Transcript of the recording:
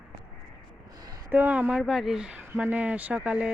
তো আমার বাড়ির মানে সকালে।